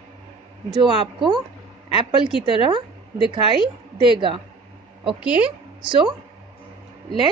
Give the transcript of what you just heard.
जो आपको एप्पल की तरह दिखाई देगा। Okay, so.